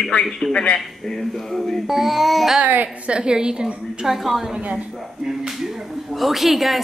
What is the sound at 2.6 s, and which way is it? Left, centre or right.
Speech, right.